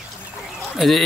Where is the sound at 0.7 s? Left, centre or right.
Centre.